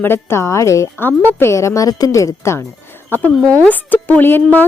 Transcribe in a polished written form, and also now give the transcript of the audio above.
നമ്മുടെ താഴെ അമ്മ പേരമരത്തിന്റെ അടുത്താണ്. അപ്പം മോസ്റ്റ് പുളിയന്മാ.